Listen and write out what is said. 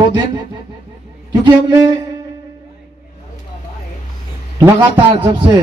दिन, क्योंकि हमने लगातार जब से।